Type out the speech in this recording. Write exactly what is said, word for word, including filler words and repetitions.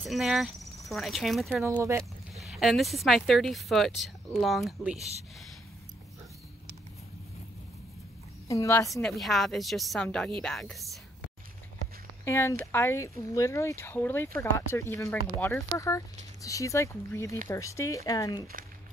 In there for when I train with her in a little bit. And then this is my thirty foot long leash. And the last thing that we have is just some doggy bags. And I literally totally forgot to even bring water for her. So she's like really thirsty, and